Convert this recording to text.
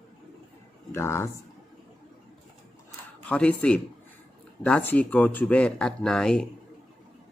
Does ข้อที่ 10 Does she go to bed at night?